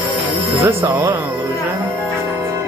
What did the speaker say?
Is this all an illusion?